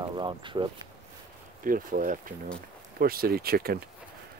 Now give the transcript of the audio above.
Round trip. Beautiful afternoon. Poor city chicken.